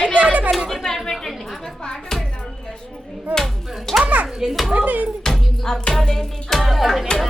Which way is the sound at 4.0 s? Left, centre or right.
Right.